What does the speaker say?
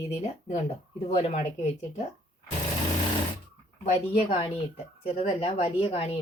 രീതിയിൽ ഇത് കണ്ടോ, ഇതുപോലെ മടക്കി വെച്ചിട്ട് വലിയ കാണിയിട്ട്, ചെറുതല്ല വലിയ കാണി.